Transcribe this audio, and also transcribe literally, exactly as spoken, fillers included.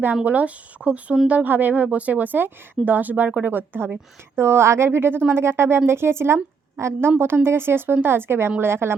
ব্যায়ামগুলো খুব সুন্দরভাবে এভাবে বসে বসে দশ বার করে করতে হবে। তো আগের ভিডিওতে তোমাদেরকে একটা ব্যায়াম দেখিয়েছিলাম, একদম প্রথম থেকে শেষ পর্যন্ত আজকে ব্যায়ামগুলো দেখালাম।